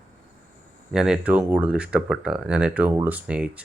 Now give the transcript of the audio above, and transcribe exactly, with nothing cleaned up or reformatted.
ഞാൻ ഏറ്റവും കൂടുതൽ ഇഷ്ടപ്പെട്ട, ഞാൻ ഏറ്റവും കൂടുതൽ സ്നേഹിച്ച.